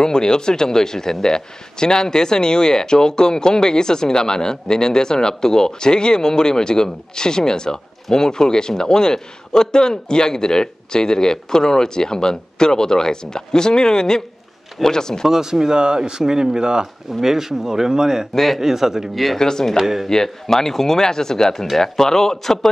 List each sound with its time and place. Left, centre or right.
0.0 s speech: centre
15.2 s speech: centre
18.3 s a man's voice: centre
18.6 s speech: centre
19.3 s speech: centre
19.8 s speech: centre
20.1 s speech: centre